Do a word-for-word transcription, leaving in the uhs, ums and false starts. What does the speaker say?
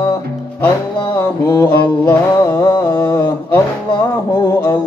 Allahu Allah, Allahu Allah.